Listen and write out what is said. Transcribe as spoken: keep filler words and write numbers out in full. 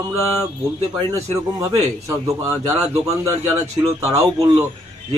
আমরা বলতে পারি না সেরকমভাবে। সব দোকান যারা দোকানদার যারা ছিল তারাও বলল যে।